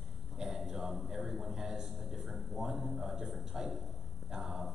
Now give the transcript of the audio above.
And everyone has a different one, a different type.